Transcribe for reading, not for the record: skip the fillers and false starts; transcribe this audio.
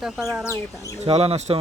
పదారం అవుతుంది. చాలా నష్టం.